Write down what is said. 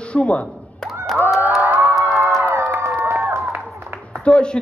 Шума. Кто